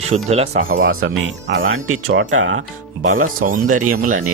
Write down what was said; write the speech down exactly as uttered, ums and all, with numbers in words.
పరిశుద్ధుల సహవాసమే. అలాంటి చోట బల సౌందర్యములనే.